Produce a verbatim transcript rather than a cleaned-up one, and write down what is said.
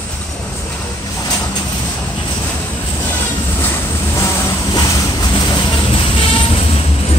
(no speech)